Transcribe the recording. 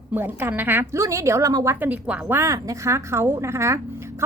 เหมือนกันนะคะ รุ่นนี้เดี๋ยวเรามาวัดกันดีกว่าว่านะคะเขานะคะ